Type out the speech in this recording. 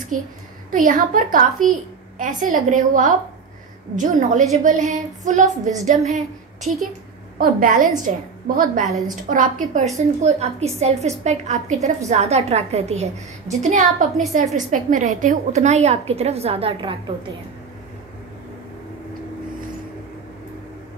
की। तो यहाँ पर काफ़ी ऐसे लग रहे हो आप जो नॉलेजेबल हैं, full of wisdom हैं, ठीक है, और बैलेंस्ड हैं, बहुत बैलेंस्ड। और आपके पर्सन को आपकी सेल्फ रिस्पेक्ट आपकी तरफ ज़्यादा अट्रैक्ट करती है। जितने आप अपने सेल्फ रिस्पेक्ट में रहते हो उतना ही आपकी तरफ ज़्यादा अट्रैक्ट होते हैं।